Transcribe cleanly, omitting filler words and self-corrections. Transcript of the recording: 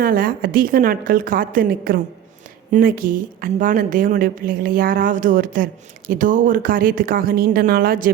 அதிக நாட்கள் காத்து நிற்கிறோம். இன்னைக்கு அன்பான தேவனுடைய பிள்ளைகளை, யாராவது ஒருத்தர் ஏதோ ஒரு காரியத்துக்காக நீண்ட நாளாக.